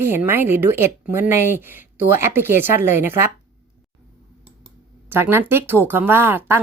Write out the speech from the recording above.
เห็นไหมหรือ Duet เหมือนในตัวแอปพลิเคชันเลยนะครับ จากนั้นติ๊กถูกคำว่าตั้ง